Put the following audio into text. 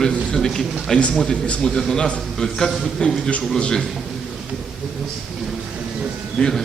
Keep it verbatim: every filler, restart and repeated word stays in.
Все-таки они смотрят и смотрят на нас, говорят: «Как вот ты ведешь образ жизни?» Бегай.